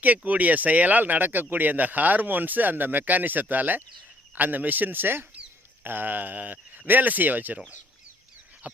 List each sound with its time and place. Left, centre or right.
0.3 s speech: right
8.6 s speech: right